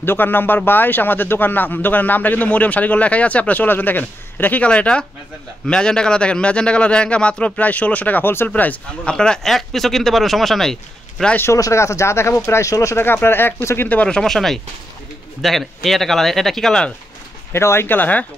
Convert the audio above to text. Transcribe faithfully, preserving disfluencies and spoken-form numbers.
দোকান নাম্বার বাইশ। আমাদের দোকান নাম, দোকানের নামটা কিন্তু মরিয়ম শাড়িঘর লেখাই আছে, আপনারা চলে আসবেন। দেখেন এটা কি কালার? এটা ম্যাজেন্টা কালার। দেখেন ম্যাজেন্টা কালার লেহেঙ্গা মাত্র প্রায় ষোলোশো টাকা হোলসেল প্রাইস। আপনারা এক পিসও কিনতে পারবেন, সমস্যা নাই। প্রায় ষোলোশো টাকা। আচ্ছা যা দেখাবো প্রায় ষোলোশো টাকা, আপনারা এক পিসও কিনতে পারবেন, সমস্যা নাই। দেখেন এই একটা কালার, এটা কি কালার? এটা ওয়াইন কালার। হ্যাঁ।